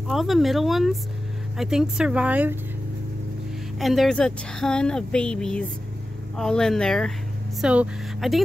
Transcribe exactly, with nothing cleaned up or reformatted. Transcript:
All the middle ones, I think, survived. And there's a ton of babies all in there. So I think